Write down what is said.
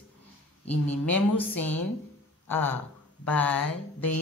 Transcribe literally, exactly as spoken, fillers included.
In a memo seen uh, by the.